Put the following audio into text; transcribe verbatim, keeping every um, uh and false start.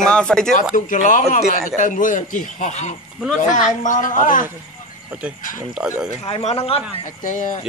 មកស្អីទៀត អត់ទូកច្រឡងមកទៅមួយជីហោះ មលួតសិន ហើយមកហ្នឹងអត់ អត់ទេខ្ញុំតអត់ ហើយមកហ្នឹងអត់ អត់ទេ។